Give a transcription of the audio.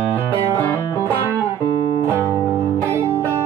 (no speech)